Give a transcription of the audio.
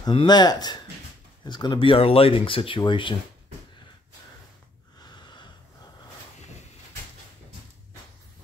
And that is going to be our lighting situation.